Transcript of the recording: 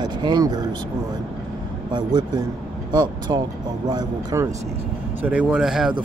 Hangers on by whipping up talk of rival currencies. So they want to have the